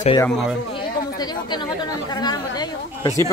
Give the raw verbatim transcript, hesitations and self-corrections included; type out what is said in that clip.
Sí, vamos a ver. Y, y como usted dijo que nosotros nos encargáramos de ellos. Pues sí,